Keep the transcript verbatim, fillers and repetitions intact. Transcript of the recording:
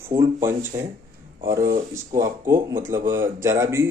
Full पंच है और इसको आपको मतलब ज़रा भी।